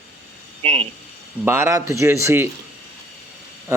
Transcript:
బారాత్ చేసి.